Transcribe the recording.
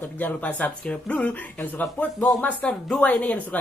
Tapi jangan lupa subscribe dulu yang suka Football Master 2 ini, yang suka.